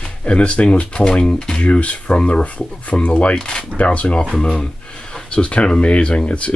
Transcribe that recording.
And this thing was pulling juice from the light bouncing off the moon. So it's kind of amazing.